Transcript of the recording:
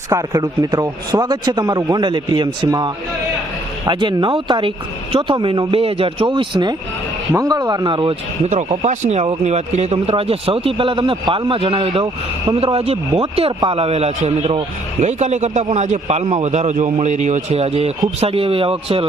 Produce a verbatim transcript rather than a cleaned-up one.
નમસ્કાર ખેડૂત મિત્રો, સ્વાગત છે તમારું ગોંડલ એપીએમસીમાં. આજે નવ તારીખ, ચોથો મહિનો બે હજાર ચોવીસને મંગળવારના રોજ મિત્રો કપાસની આવકની વાત કરીએ તો મિત્રો આજે સૌથી પહેલાં તમને પાલમાં જણાવી દઉં તો મિત્રો આજે બોતેર પાલ આવેલા છે. મિત્રો, ગઈકાલે કરતાં પણ આજે પાલમાં વધારો જોવા મળી રહ્યો છે. આજે ખૂબ સારી એવી આવક છે.